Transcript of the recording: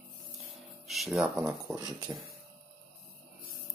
Шляпа на коржике.